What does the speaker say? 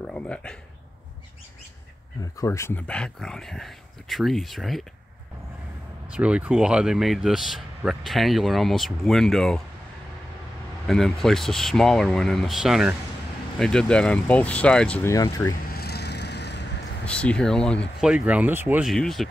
Around that. And of course, in the background here, the trees, right? It's really cool how they made this rectangular almost window and then placed a smaller one in the center. They did that on both sides of the entry. You'll see here along the playground, this was used, of